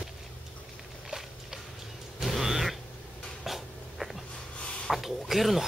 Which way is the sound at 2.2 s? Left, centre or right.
Centre.